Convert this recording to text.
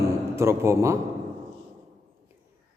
துறப்போமா?